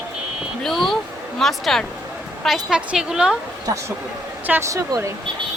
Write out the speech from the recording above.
Blue mustard. Price থাকছে এগুলো 400 করে। 400 করে।